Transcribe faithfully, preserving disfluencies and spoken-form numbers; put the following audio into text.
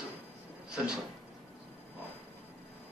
生存。